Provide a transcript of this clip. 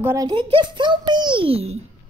Gonna take? Just tell me.